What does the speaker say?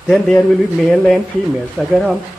Then there will be male and females. अगर हम